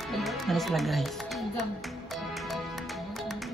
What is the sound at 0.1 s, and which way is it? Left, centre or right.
Speech, centre.